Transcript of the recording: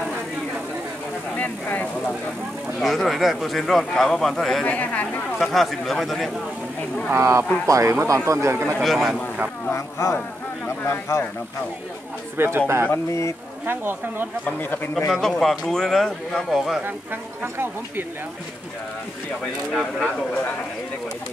แน่นไป เหลือเท่าไหร่ได้เปอร์เซ็นต์รอดกล่าวว่าประมาณเท่าไหร่ได้เนี่ยสัก50เหลือไหมตอนนี้ เพิ่งปล่อยเมื่อตอนต้นเดือนก็น่าจะประมาณครับ น้ำเข้า น้ำเข้า น้ำเข้า 11.8 มันมี ทางออกทางโน้นครับ มันมีสปิน กำนันต้องฝากดูเลยนะน้ำออกอะ ทางเข้าผมปิดแล้ว ไปตามร้าน